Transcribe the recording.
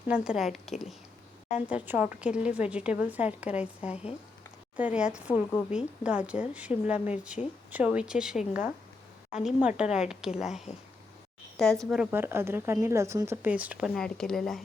नंतर ॲड केली. त्यानंतर चॉप केलेले व्हेजिटेबल्स ॲड करायचे आहे. तर यात फुलगोबी, गाजर, शिमला मिरची, चवळीचे शेंगा आणि मटर ॲड केलं आहे. त्याचबरोबर अद्रक आणि लसूणचं पेस्ट पण ॲड केलेलं आहे.